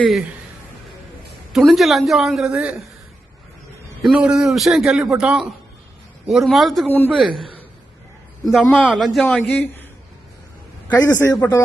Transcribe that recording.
துணிஞ்சு லஞ்சம் வாங்குறது. இன்னொரு விஷயம் கேள்விப்பட்டோம். ஒரு மாதத்துக்கு முன்பு இந்த அம்மா லஞ்சம் வாங்கி கைது செய்யப்பட்டதாக.